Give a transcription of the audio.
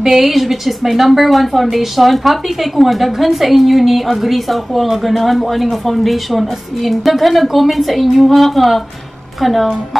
Beige, which is my number one foundation. Happy kay ko nga daghan sa inyo ni agree sa ako nga ganahan mo ani nga foundation, as in. Daghan nag-comment sa inyo ha nga kanang